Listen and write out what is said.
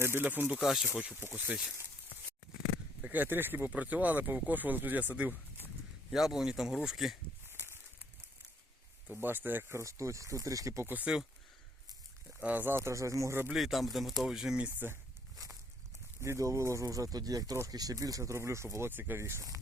Я біля фундука ще хочу покосити. Таке трішки попрацювали, повикошували, тут я садив яблуні, там грушки. То бачите, як ростуть. Тут трішки покосив. А завтра вже візьму граблі і там будемо готувати вже місце. Відео виложу вже тоді, як трошки ще більше зроблю, щоб було цікавіше.